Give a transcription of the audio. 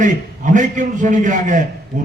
அமைக்கணும்னு சொல்லிக்கிறாங்க.